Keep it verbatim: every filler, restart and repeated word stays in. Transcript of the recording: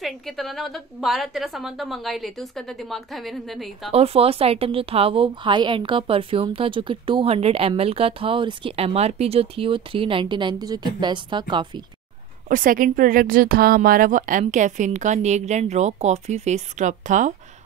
Friend की तरह ना मतलब बारह तेरह सामान तो मंगा ही लेती हूँ, उसके अंदर दिमाग था, मेरे अंदर नहीं था। और फर्स्ट आइटम जो था वो हाई एंड का परफ्यूम था जो कि two hundred M L का था और इसकी M R P जो थी वो three ninety nine थी, जो कि बेस्ट था काफ़ी। और सेकंड प्रोडक्ट जो था हमारा वो एम कैफीन का Naked and Raw coffee face scrub था।